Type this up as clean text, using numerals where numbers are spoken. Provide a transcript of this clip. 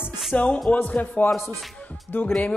São os reforços do Grêmio.